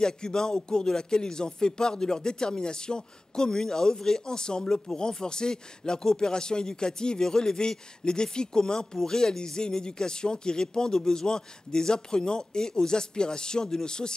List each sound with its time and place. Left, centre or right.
0.0 s speech: centre